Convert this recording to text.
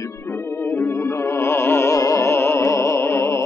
싶구나.